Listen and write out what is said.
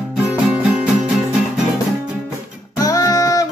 I